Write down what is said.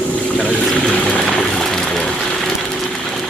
Can I just see him going and get him some boy.